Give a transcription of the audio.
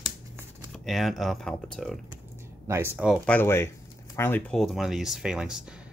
And a Palpitoad. Nice. Oh, by the way, finally pulled one of these Phalanx.